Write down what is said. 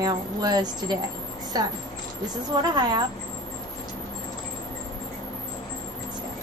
Was today. So, this is what I have. It's got